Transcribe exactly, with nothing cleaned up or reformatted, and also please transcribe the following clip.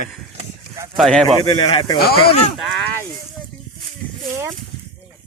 ใส่ให้ผม ตัวเรือหลายตัว เอานี่ เจ็บ